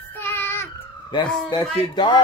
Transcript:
That's your dog.